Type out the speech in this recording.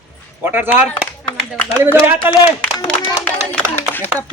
Water jar. তালি বাজাও। তালি। একটা।